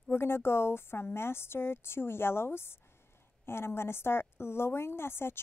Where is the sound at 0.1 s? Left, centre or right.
Left.